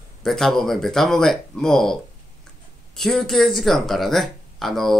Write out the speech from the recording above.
ベタ褒め、ベタ褒め。もう、休憩時間からね、